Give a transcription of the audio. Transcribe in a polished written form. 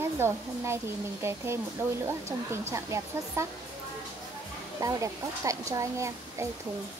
Hết rồi, hôm nay thì mình về thêm một đôi nữa trong tình trạng đẹp xuất sắc, bao đẹp góc cạnh cho anh em. Đây thùng.